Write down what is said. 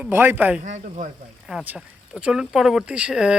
ভয় পায়। হ্যাঁ, একটু ভয় পাই। আচ্ছা, তো চলুন পরবর্তী।